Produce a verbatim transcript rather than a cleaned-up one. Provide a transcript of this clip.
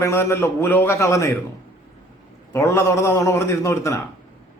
പറയുന്നത് തന്നെ ഭൂലോക കള്ളനായിരുന്നു. തൊള്ള തുറന്ന നുണ പറഞ്ഞിരുന്ന ഒരുത്തനാ.